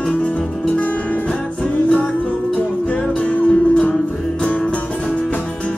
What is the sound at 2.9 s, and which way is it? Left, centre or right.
Music, left.